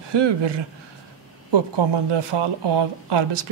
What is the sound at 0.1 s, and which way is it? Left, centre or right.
Speech, right.